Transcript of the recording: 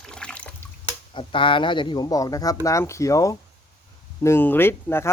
อัตรานะครับอย่างที่ผมบอกนะครับ น้ำเขียว 1 ลิตรนะครับ